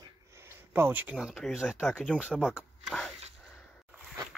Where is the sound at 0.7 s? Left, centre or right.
Right.